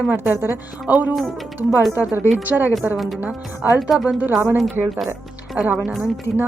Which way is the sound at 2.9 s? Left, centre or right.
Centre.